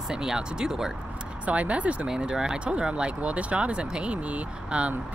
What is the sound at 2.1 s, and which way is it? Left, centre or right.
Speech, centre.